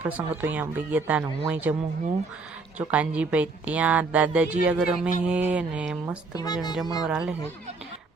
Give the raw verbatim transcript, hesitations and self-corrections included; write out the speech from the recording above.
પ્રસંગ હતો અહીંયા બે ગયા હતા અને હું અહીં જમું હું. જો કાનજીભાઈ ત્યાં દાદાજી આગળ રમે હે અને મસ્ત મજાનું જમણવાર હાલે હે.